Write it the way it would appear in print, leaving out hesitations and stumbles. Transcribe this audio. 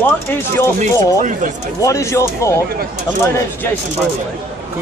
What is your thought? What is your thought? And my name's Jason, by the way.